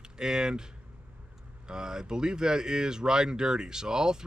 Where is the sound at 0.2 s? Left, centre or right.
Centre.